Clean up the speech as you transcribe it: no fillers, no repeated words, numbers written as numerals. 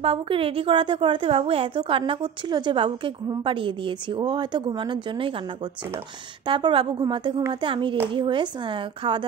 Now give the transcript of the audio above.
বাবুকে রেডি করাতে করাতে বাবু এত কান্না করছিল যে বাবুকে ঘুম পাড়িয়ে দিয়েছি। ও হয়তো ঘুমানোর জন্যই কান্না করছিল। তারপর বাবু ঘুমাতে ঘুমাতে আমি রেডি হয়ে খাওয়া দাওয়া।